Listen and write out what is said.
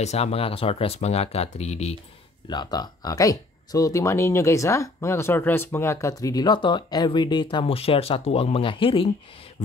Sa mga ka-Swertres, mga ka-3D Lotto. Okay. So, timan ninyo guys ha, mga ka-Swertres, mga ka-3D Lotto, everyday ta mo share sa tuang mga hearing.